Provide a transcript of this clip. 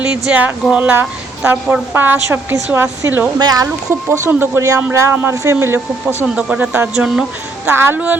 কলিজা, গলা, তারপর পা সব কিছু আসছিল। ভাই আলু খুব পছন্দ করি আমরা, আমার ফ্যামিলি খুব পছন্দ করে, তার জন্য। তা আলু।